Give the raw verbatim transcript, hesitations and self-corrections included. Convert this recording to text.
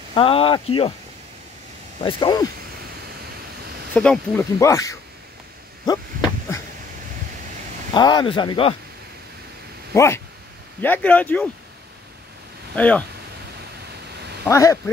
Ah, aqui, ó. Parece que é um... Deixa eu dar um pulo aqui embaixo. Ah, meus amigos, ó. Ué, e é grande, viu? Aí, ó. Uma represa.